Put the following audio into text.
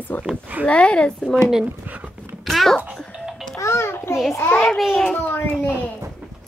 Want to play this morning. Ow. I want to play every morning.